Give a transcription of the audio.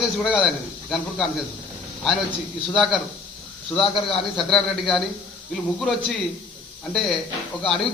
కూడా కాదు ఆయన, గన్పూర్ కాన్స్టిట్యున్సీ. ఆయన వచ్చి ఈ సుధాకర్ కానీ సత్యనారాయణ రెడ్డి కానీ వీళ్ళు ముగ్గురు వచ్చి అంటే ఒక అడవి.